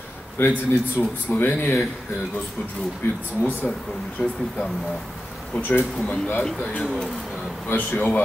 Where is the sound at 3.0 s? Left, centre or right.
Left.